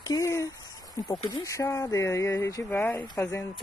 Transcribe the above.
Aqui, um pouco de enxada, e aí a gente vai fazendo.